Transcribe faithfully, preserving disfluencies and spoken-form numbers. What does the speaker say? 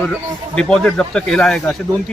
Deposit जप्त केला आहे का, असे दोन तीन.